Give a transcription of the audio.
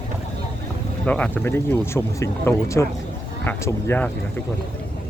เราอาจจะไม่ได้อยู่ชมสิงโตเชิดหาชมยากอยู่นะทุกคน